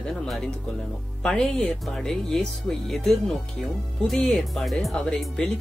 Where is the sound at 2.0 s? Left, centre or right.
Centre.